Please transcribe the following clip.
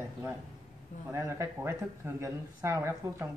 Bọn em là cách có cách thức hướng dẫn sao mà đắp thuốc trong.